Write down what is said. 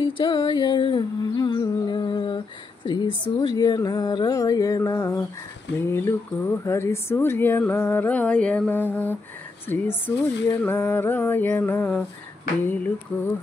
ఛాయ. శ్రీ సూర్యనారాయణ మేలుకో హరి సూర్యనారాయణ, శ్రీ సూర్యనారాయణ మేలుకో.